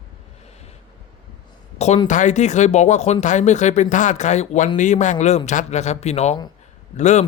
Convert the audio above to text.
คนไทยที่เคยบอกว่าคนไทยไม่เคยเป็นทาสใคร วันนี้แม่งเริ่มชัดแล้วครับ พี่น้อง เริ่ม